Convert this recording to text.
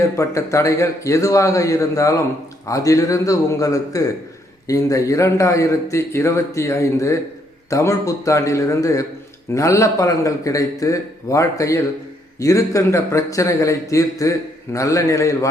ஏற்பட்ட தடைகள் எதுவாக இருந்தாலும் அதிலிருந்து உங்களுக்கு இந்த 2025 தமிழ் புத்தாண்டிலிருந்து நல்ல பலன்கள் கிடைத்து வாழ்க்கையில் இருக்கின்ற பிரச்சனைகளை தீர்த்து நல்ல நிலையில்.